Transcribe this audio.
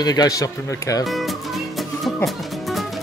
Gonna go shopping with Kev.